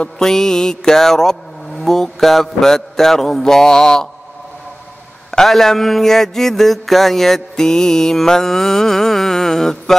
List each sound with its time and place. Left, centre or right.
0.2 s speech: centre
1.8 s mantra: centre
5.3 s mantra: centre